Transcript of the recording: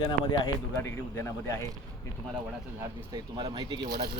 उद्यानामध्ये आहे, दुर्गा टेकडी उद्यानामध्ये आहे. हे तुम्हाला वडाचं झाड दिसतंय. तुम्हाला माहिती आहे की वडाचं.